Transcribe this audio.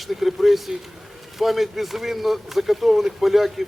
Репресій, пам'ять безвинно закатованих поляків.